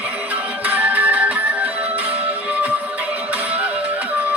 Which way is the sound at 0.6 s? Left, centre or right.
Right.